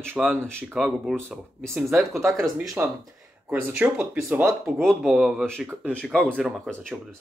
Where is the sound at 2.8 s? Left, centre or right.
Right.